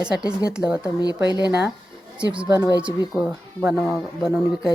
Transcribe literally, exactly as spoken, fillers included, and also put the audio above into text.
यासाठीच घेतलं होतं मी. पहिले ना चिप्स बनवायची, विको बनव बनवून विकायची.